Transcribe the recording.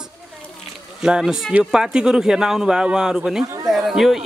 ल हेर्नुहोस्, यो पातीको रुख हेर्न आउनुभयो उहाँहरू पनि। यो।